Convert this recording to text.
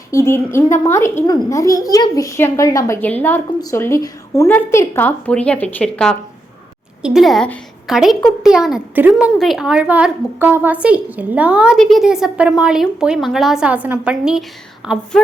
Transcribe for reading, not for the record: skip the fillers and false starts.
இது இந்த மாதிரி இன்னும் நிறைய விஷயங்கள் நம்ம எல்லாருக்கும் சொல்லி உணர்த்திருக்கா, புரிய வச்சிருக்கா. இதில் கடைக்குட்டியான திருமங்கை ஆழ்வார் முக்காவாசி எல்லா திவ்ய தேச பெருமாளையும் போய் மங்களாசாசனம் பண்ணி.